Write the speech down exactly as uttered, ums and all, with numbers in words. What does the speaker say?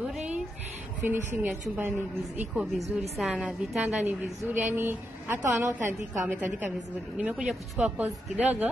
Finishing ya chumba ni viz, iko vizuri sana, vitanda ni vizuri, yani hata wanaotandika wametandika vizuri. Nimekuja kuchukua kozi kidogo.